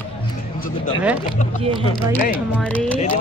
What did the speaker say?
ये है भाई हमारे।